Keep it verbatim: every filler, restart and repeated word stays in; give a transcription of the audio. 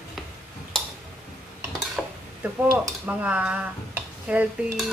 Ito po, mga healthy.